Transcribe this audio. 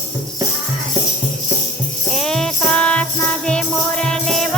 એ Krishnaji Murali.